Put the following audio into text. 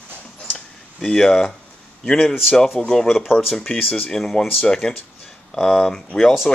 The unit itself, we'll go over the parts and pieces in 1 second. We also